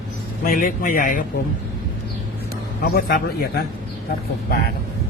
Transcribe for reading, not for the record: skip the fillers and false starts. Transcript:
ไม่เล็กไม่ใหญ่ครับผม เขาก็สับละเอียดนะสับสมปลาครับ